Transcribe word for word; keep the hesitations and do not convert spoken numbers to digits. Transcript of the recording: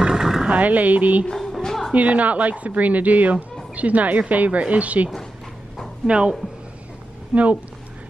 Hi, lady. You do not like Sabrina, do you? She's not your favorite, is she? No. Nope.